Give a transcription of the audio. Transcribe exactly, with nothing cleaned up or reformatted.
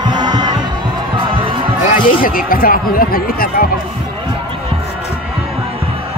Ra giấy là kiệt cả to nữa mà giấy là to.